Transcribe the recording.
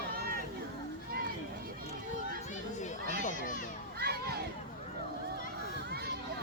아무도 안 들어간다.